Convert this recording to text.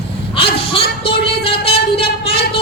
आज हात तोडले जातात, उद्या पाय.